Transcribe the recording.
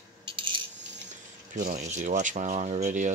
People don't usually watch my longer videos.